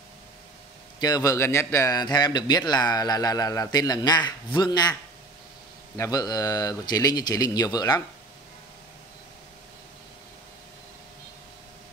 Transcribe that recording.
Chứ vợ gần nhất theo em được biết là tên là Nga, Vương Nga, là vợ của Chế Linh. Chế Linh nhiều vợ lắm.